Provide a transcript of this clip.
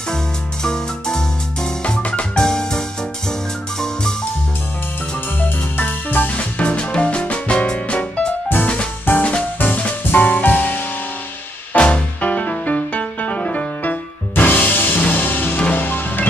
(no speech)